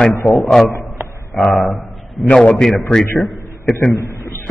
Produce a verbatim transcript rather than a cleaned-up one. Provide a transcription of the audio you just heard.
Mindful of uh, Noah being a preacher. It's in